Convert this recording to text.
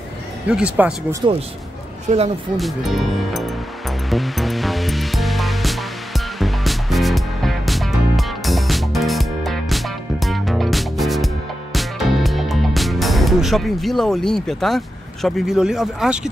Viu que espaço gostoso? Deixa eu ir lá no fundo ver. O Shopping Vila Olímpia, tá? Shopping Vila Olímpia. Acho que